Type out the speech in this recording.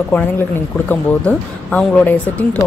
குழந்தைங்களுக்கு நீங்கள் கொடுக்கும்போது அவங்களுடைய சிட்டிங்.